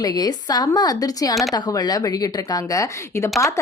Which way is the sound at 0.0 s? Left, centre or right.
Left.